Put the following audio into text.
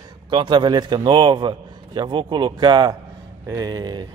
Colocar uma trava elétrica nova. Já vou colocar.